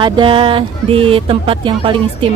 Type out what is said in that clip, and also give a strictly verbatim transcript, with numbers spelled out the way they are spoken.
Ada di tempat yang paling istimewa.